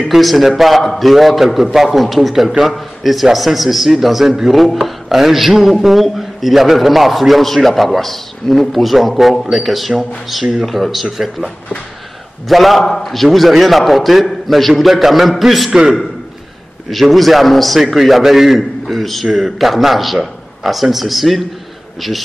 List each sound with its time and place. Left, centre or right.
0.1 s a man's voice: centre
5.1 s a man's voice: centre
12.4 s a man's voice: centre
15.7 s a man's voice: centre
16.9 s a man's voice: centre